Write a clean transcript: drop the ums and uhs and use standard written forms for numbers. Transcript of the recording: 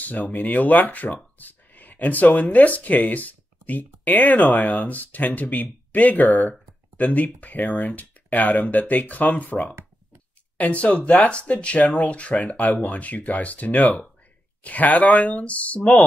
So many electrons. And so in this case, the anions tend to be bigger than the parent atom that they come from. And so that's the general trend I want you guys to know. Cations small.